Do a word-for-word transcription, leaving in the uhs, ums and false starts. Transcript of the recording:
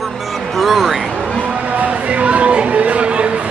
Moon Brewery.